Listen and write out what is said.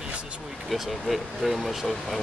This week. Yes, sir. Very, very much so.